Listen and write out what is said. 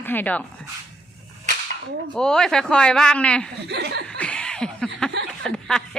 ให้ดอก โอ้ย ค่อยๆ ว่างแน่ ได้